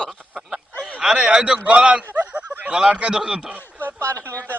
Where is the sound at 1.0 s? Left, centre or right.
Right.